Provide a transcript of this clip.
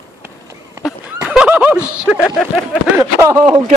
Oh shit! Oh god.